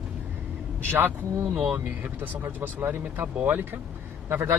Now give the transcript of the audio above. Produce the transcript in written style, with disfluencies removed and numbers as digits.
Já com o nome Reabilitação Cardiovascular e Metabólica. Na verdade,